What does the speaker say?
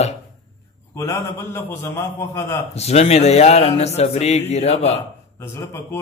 ښکلا د بل خو زما خوښه ده، زړه مې د یاره نه صبرېږي ربه. د زړه په کور.